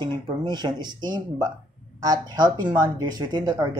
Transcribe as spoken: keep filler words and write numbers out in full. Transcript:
Information is aimed at helping managers within the organization.